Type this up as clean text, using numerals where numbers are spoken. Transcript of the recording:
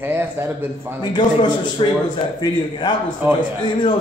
Cast, that'd have been fun. I mean, Ghostbusters 3 was that video game. That was the even though.